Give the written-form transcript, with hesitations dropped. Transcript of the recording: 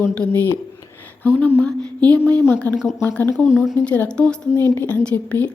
ఉంటుంది. అవునమ్మా, ఈ అమ్మాయి మా కనకం నోటి నుంచి రక్తం వస్తుంది ఏంటి అని చెప్పి.